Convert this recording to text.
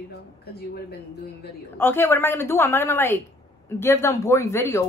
Because you would have been doing videos. Okay, what am I gonna do? I'm not gonna like give them boring videos.